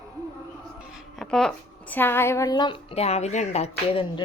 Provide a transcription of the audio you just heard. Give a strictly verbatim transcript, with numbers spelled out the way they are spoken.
അപ്പോൾ ചായ വെള്ളം രാവിലെ ഉണ്ടാക്കിയതുണ്ട്.